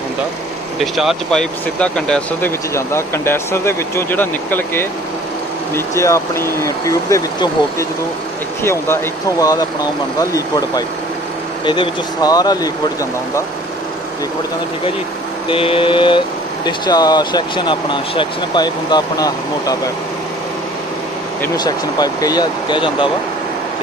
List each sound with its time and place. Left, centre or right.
0.7 s speech: centre
8.6 s speech: centre
15.4 s mantra: left
16.6 s speech: centre
21.4 s speech: centre